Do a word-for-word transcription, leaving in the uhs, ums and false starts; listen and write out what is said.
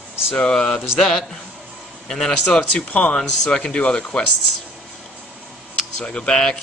So uh, there's that. And then I still have two pawns, so I can do other quests. So I go back.